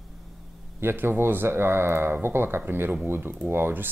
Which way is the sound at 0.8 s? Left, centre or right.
Right.